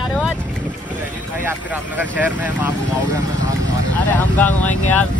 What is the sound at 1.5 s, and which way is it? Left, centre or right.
Speech, centre.